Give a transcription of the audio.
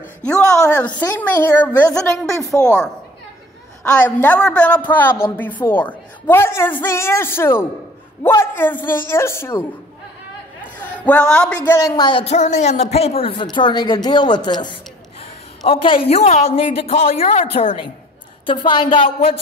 You all have seen me here visiting before. I have never been a problem before. What is the issue? What is the issue? Well, I'll be getting my attorney and the paper's attorney to deal with this. Okay, you all need to call your attorney to find out what's